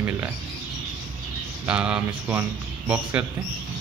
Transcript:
मिल रहा है। हम इसको अनबॉक्स करते हैं।